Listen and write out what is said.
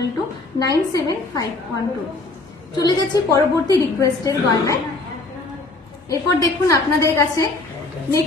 297512। চলে যাচ্ছি পরবর্তী রিকোয়েস্টের গয়নায়। এরপর দেখুন আপনাদের কাছে।